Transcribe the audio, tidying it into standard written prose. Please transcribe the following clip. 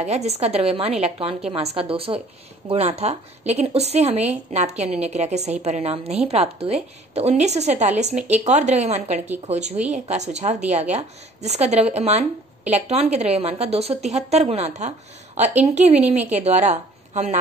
गया जिसका द्रव्यमान इलेक्ट्रॉन के मास का 200 गुणा था, लेकिन उससे हमें नाभिकीय अन्योन्य क्रिया के सही परिणाम नहीं प्राप्त हुए। तो 1947 में एक और द्रव्यमान कण की खोज हुई का सुझाव दिया गया जिसका द्रव्यमान इलेक्ट्रॉन के द्रव्यमान का 273 गुणा था और इनके विनिमय के द्वारा हम।